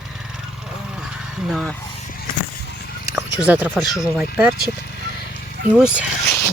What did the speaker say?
Хочу завтра фарширувати перчик. І ось.